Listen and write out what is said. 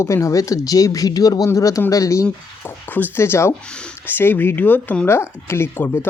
Open হবে। তো যেই ভিডিওর বন্ধুরা তোমরা লিঙ্ক খুঁজতে চাও সেই ভিডিও তোমরা ক্লিক করবে। তো।